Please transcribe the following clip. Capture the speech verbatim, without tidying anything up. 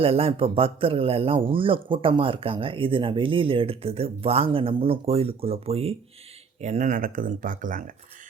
எல்லாம் இப்போ பக்தர்கள் எல்லாம் உள்ள கூட்டமாக இருக்காங்க. இது நான் வெளியில் எடுத்தது. வாங்க, நம்மளும் கோயிலுக்குள்ளே போய் என்ன நடக்குதுன்னு பார்க்கலாங்க.